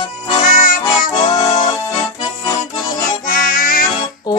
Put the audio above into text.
Kada